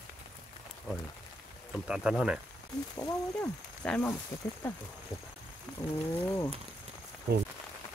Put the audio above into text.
어휴, 좀 단단하네. 뽑아버려. 삶아 먹게 됐다. 됐다. 오. 오.